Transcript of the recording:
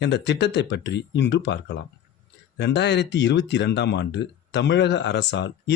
என்ற திட்டத்தை பற்றி இன்று பார்க்கலாம். 2022ஆம் ஆண்டு தமிழக அரசால்.